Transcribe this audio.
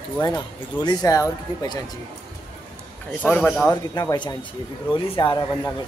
तू है ना विक्रोली से आया, और कितनी पहचान चाहिए? और बता, और कितना पहचान चाहिए? विक्रोली से आ रहा बंदा मेरे।